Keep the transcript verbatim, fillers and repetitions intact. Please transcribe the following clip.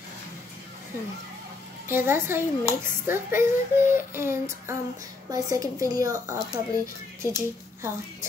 Hmm. Yeah, that's how you make stuff basically. And um, my second video, I'll probably teach you how to.